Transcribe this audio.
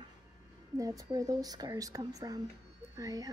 That's where those scars come from. I